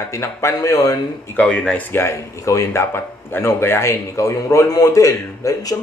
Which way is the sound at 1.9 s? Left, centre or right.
Left.